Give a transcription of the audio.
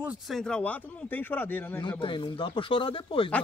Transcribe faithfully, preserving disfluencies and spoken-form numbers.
Duas de Central Ato não tem choradeira, né, Não tem, não dá pra chorar depois.